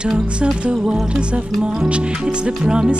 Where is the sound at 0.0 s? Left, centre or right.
Centre.